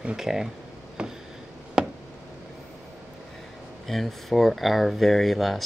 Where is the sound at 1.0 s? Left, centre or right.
Centre.